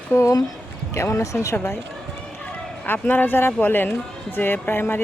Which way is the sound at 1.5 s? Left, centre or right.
Left.